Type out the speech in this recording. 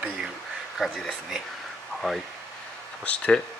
ていう感じですね。はい。そして。